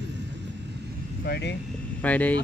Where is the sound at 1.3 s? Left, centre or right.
Left.